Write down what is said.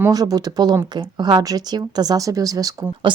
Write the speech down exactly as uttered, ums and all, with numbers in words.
Може бути поломки гаджетів та засобів зв'язку.